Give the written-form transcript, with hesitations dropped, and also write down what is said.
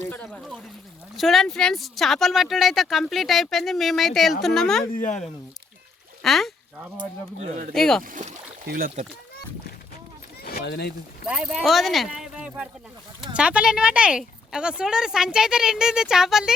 చూడండి ఫ్రెండ్స్, చేపలు పట్టుడు అయితే కంప్లీట్ అయిపోయింది. మేమైతే వెళ్తున్నాము. ఆ? ఇగో. వదినే, చేపలు ఎన్ని పడ్డాయి? ఒక చూడు, సంచి అయితే నిండింది చేపలది.